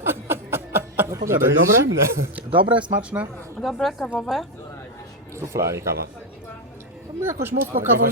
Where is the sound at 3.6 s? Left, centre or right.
Centre.